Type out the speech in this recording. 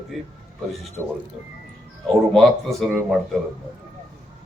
ಪರಿಶಿಷ್ಟ ವರ್ಗ ಅವರು ಮಾತ್ರ ಸರ್ವೆ ಮಾಡ್ತಾರೆ ಅದನ್ನ.